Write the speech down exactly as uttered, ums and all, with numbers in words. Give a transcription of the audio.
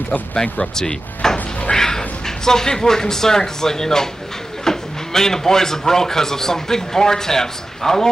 Of bankruptcy. Some people are concerned because, like, you know, me and the boys are broke because of some big bar tabs. I